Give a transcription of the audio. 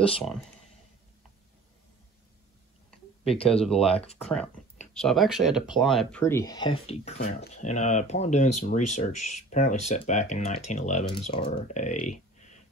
This one because of the lack of crimp. So I've actually had to apply a pretty hefty crimp, and upon doing some research, apparently set back in 1911s are a